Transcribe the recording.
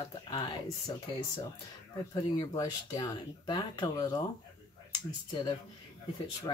The eyes. Okay, so by putting your blush down and back a little instead of if it's right.